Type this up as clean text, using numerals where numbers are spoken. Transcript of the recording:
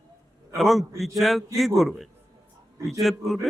এবং বিচার কে করবে? বিচার করবে।